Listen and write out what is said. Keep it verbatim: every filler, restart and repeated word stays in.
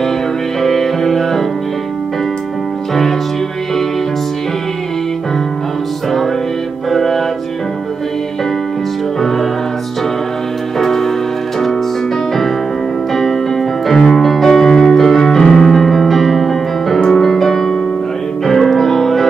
You really love me, but can't you even see? I'm sorry, but I do believe it's your last chance. Now you know.